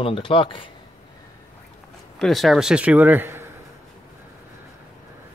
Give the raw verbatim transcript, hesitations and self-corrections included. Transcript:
On the clock. Bit of service history with her.